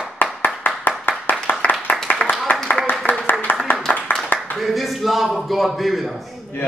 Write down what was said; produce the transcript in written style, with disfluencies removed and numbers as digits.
So as we go into 2018, may this love of God be with us.